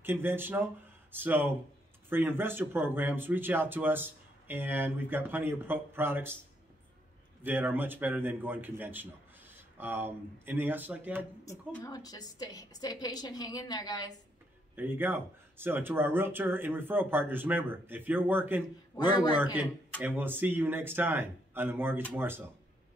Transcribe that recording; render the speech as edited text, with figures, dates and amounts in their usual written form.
Conventional. So for your investor programs, reach out to us, and we've got plenty of products that are much better than going conventional. Anything else you'd like to add, Nicole? No, just stay patient, hang in there, guys. There you go. So to our realtor and referral partners, remember, if you're working, we're working, and we'll see you next time on the Mortgage Morsel.